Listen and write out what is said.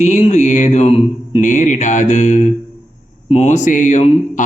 தீங்கு ஏதும் நேரிடாது. மோசேயும்